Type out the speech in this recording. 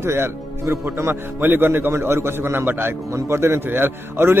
थियो यार। तिम्रो फोटोमा मैले गर्ने कमेन्ट अरू कसैको नामबाट आएको मन पर्दैन थियो यार। अरूले।